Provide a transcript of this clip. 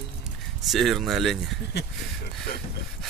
Северные олени.